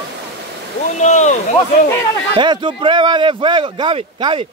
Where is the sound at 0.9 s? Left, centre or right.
Left.